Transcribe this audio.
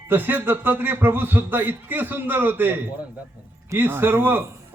तसेच दत्तात्रेय प्रभू सुद्धा इतके सुंदर होते की सर्व.